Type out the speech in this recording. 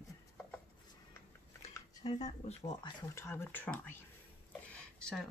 So that was what I thought I would try. So